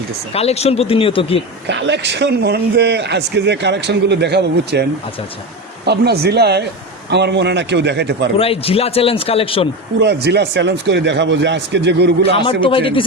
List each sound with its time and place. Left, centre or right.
0.3 s speech: left
1.6 s a man's voice: right
8.4 s speech: left
10.0 s a man's voice: right
12.3 s speech: left